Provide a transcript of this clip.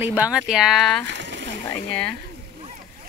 Ini banget ya pantainya.